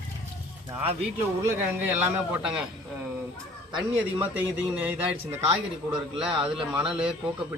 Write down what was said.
நான் வீட்டில் உருளைக்கிழங்கு எல்லாமே போட்டாங்க. தண்ணி அதிகமாக தேங்கி தேங்கின்னு இதாகிடுச்சு. இந்த காய்கறி கூட இருக்குல்ல, அதில் மணல் கோக்கப்பிட்டு.